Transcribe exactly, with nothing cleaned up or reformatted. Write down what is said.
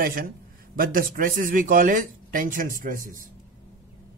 But the stresses we call is tension stresses.